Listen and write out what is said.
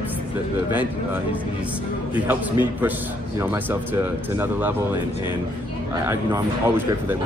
The event. He helps me push, you know, myself to another level, and I'm always grateful that.